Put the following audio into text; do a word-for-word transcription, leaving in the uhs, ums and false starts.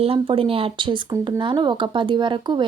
అల్లం పొడిని యాడ్ చేసుకుంటున్నాను. ఒక పది వరకు.